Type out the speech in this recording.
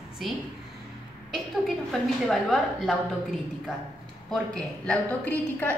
¿Sí? ¿Esto qué nos permite evaluar? La autocrítica. ¿Por qué? La autocrítica